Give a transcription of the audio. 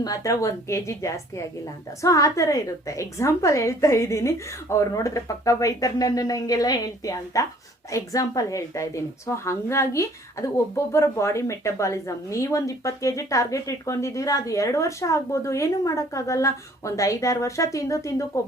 ಮಾತ್ರ 1 ಕೆಜಿ ಜಾಸ್ತಿ ಆಗಿಲ್ಲ ಅಂತ. ಸೊ ಆ ಥರ ಇರುತ್ತೆ. ಎಕ್ಸಾಂಪಲ್ ಹೇಳ್ತಾ ಇದ್ದೀನಿ. ಅವ್ರು ನೋಡಿದ್ರೆ ಪಕ್ಕ ಬೈತಾರೆ ನನ್ನ, ನಂಗೆಲ್ಲ ಹೇಳ್ತೀಯ ಅಂತ. ಎಕ್ಸಾಂಪಲ್ ಹೇಳ್ತಾ ಇದ್ದೀನಿ. ಸೊ ಹಾಗಾಗಿ ಅದು ಒಬ್ಬೊಬ್ಬರ ಬಾಡಿ ಮೆಟಬಾಲಿಸಮ್. ನೀವೊಂದು 20 ಕೆಜಿ ಟಾರ್ಗೆಟ್ ಇಟ್ಕೊಂಡಿದ್ದೀರಾ, ಅದು 2 ವರ್ಷ ಆಗ್ಬೋದು, ಏನು ಮಾಡೋಕ್ಕಾಗಲ್ಲ. ಒಂದು 5-6 ವರ್ಷ ತಿಂದು ತಿಂದು.